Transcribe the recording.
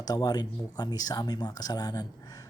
Patawarin mo kami sa aming mga kasalanan.